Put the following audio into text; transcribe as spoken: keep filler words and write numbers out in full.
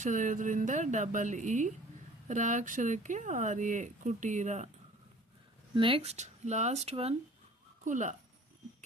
ಅಕ್ಷರ ಇರೋದ್ರಿಂದ double E, ರ ಅಕ್ಷರಕ್ಕೆ R A, Kuteera. Next last one, ಕುಲ.